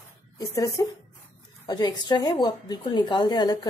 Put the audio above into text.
इस तरह से, और जो एक्स्ट्रा है वो आप बिल्कुल निकाल दें, अलग कर।